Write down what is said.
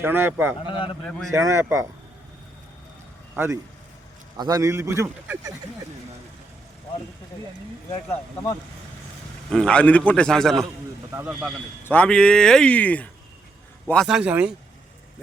శరణయ్యప్ప శరణయ్యప్ప. అది అసలు నీళ్ళు తిప్పు. అది నిలుపుకుంటే స్వామి శరణం. స్వామి ఏయ్ వాసాని స్వామి.